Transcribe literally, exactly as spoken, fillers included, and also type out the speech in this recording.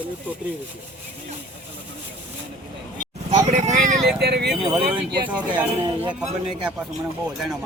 આપણે ફાઇનલી અત્યારે વીરપુર તમે વળી વળી પૂછો કે અમને એ ખબર નહીં કે આ પાછું મને બહુ અજાણ્યો.